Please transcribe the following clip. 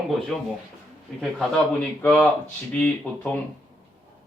거죠. 뭐 이렇게 가다 보니까 집이 보통.